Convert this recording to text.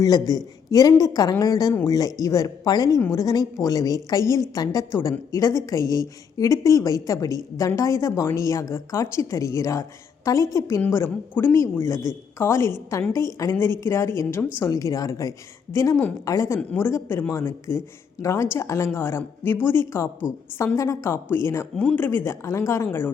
உள்ளது. இரண்டு கரங்களுடன் உள்ள இவர் பழனி முருகனைப் போலவே கையில் தண்டத்துடன் இடது கையை இடுப்பில் வைத்தபடி தண்டாயுதபாணியாக காட்சி தருகிறார். தலைக்கு பின்புறம் குடுமி உள்ளது. காலில் தண்டை அணிந்திருக்கிறார் என்றும் சொல்கிறார்கள். தினமும் அழகன் முருகப்பெருமானுக்கு ராஜ அலங்காரம், விபூதி காப்பு, சந்தன காப்பு என மூன்று வித அலங்காரங்களுடன்.